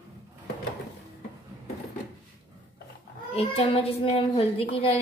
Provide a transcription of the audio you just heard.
1 चम्मच इसमें हम हल्दी की डालेंगे।